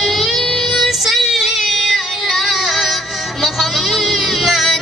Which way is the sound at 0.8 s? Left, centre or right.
Centre.